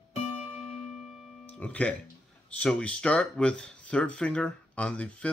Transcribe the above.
Okay, so we start with third finger on the